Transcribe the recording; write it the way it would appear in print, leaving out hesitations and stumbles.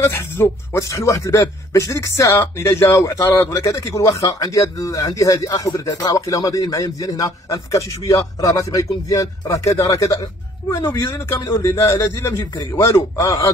تحفزوا وتفتح له واحد الباب باش ديك الساعة الا جا واعترض ولا كذا كيقول واخا عندي هذه حبردات، راه واقيلا هما دايرين معايا مزيان هنا، نفكر شي شوية، راه الراتب غيكون مزيان، راه كذا راه كذا. وينو بيونو كامل لا لا لا مجي بكري والو.